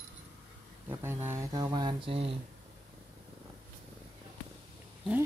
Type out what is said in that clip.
จะไปไหนเข้าบ้านสิ